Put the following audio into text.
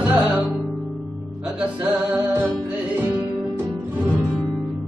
A casa.